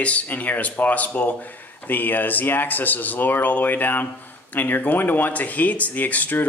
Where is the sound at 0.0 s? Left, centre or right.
Left.